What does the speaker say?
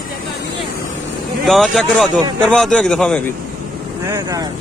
दांत चेक करवा दो, करवा दो एक दफा में भी।